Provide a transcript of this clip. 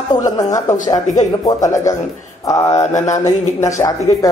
Hataw lang ng hataw si Ate Guy. No po, talagang nananahimik na si Ate Guy.